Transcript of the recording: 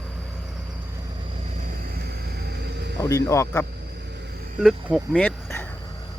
เอาดินออกครับ ลึก 6 เมตร